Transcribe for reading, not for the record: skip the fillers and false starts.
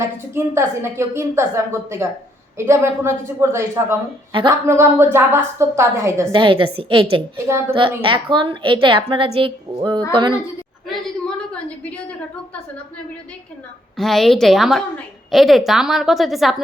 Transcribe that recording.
কিছু কিনতাছি না কেউ কিনতাছে আমগোর থেকে, এটা আমরা কোনো কিছু করতে ঠকামু। আপনাকে আমগো যা বাস্তব তা দেখাইতাছি। দেখাইতাছি, এইটাই। তো এখানে তো কোনো ই নাই। এখন এটাই আপনারা যে কমেন্ট আপনারা যদি মনে করেন যে ভিডিও দেখা ঠকতাছেন, আপনারা ভিডিও দেখেন না। হ্যাঁ, এইটাই আমার, জোর নাই। এইটাই তো আমার কথা হইতেছে। আপনি।